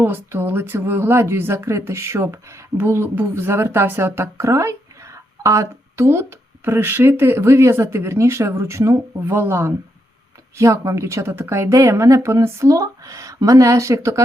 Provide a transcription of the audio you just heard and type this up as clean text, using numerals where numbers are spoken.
Просто лицевою гладдю і закрити, щоб завертався отак край, а тут пришити, вив'язати, вірніше, вручну волан. Як вам, дівчата, така ідея? Мене понесло, мене аж, як то кажуть,